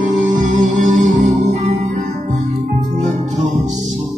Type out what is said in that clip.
Letos.